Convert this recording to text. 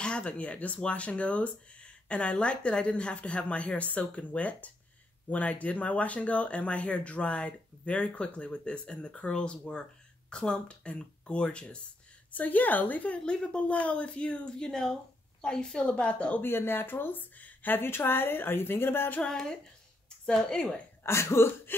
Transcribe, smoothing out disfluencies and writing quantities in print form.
Haven't yet, just wash and goes. And I like that I didn't have to have my hair soaking wet when I did my wash and go, and my hair dried very quickly with this, and the curls were clumped and gorgeous. So yeah, leave it below if you've, you know, how you feel about the Obeah Naturals. Have you tried it? Are you thinking about trying it? So anyway, I will